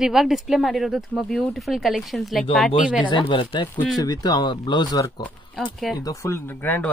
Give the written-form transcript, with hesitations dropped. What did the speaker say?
ಇವಾಗ ಡಿಸ್ಪ್ಲೇ ಮಾಡಿರೋದು ತುಂಬಾ beautiful collections, like party wear. Design ಬರುತ್ತೆ, ಕುಚ್ಚು with blouse work. ಇದು ಫುಲ್ ಗ್ರ್ಯಾಂಡ್.